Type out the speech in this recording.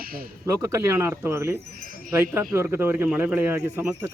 ಲೋಕ ಕಲ್ಯಾಣಾರ್ಥವಾಗಲಿ, ರೈತಾಪಿ ವರ್ಗದವರಿಗೆ ಮಳೆ ಬೆಳೆಯಾಗಿ ಸಮಸ್ತ.